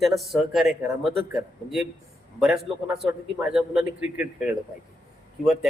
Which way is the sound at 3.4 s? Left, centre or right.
Centre.